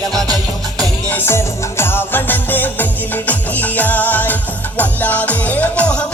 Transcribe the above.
ലങ്കേശൻ രാവണന്റെ നെഞ്ചിലിടുക്കിയായി വല്ലാതെ മോഹം.